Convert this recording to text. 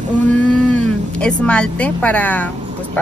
Un esmalte para